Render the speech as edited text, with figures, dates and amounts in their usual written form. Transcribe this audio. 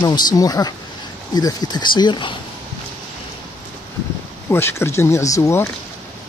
والسموحة إذا في تقصير، وأشكر جميع الزوار.